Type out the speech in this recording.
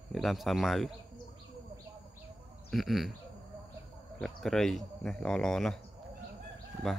នេះដើមសាវម៉ាវ ស្លឹកគ្រៃណាល្អល្អណាស់បាទ។